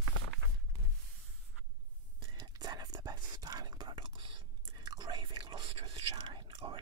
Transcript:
10 of the best styling products. Craving lustrous shine or an